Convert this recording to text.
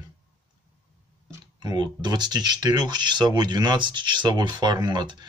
Вот, 24-часовой, 12-часовой формат.